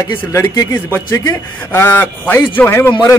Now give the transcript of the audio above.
इस लड़के की, इस बच्चे की ख्वाहिश जो है वो मरे।